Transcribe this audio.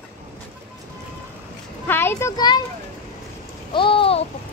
हाय तो कर। ओ।